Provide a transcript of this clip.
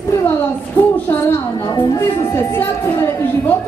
Isplivala skuša rana, u mrižu se sjatile i životu.